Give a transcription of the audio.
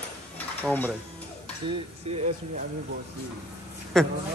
Hombre. Sí, es mi amigo, sí.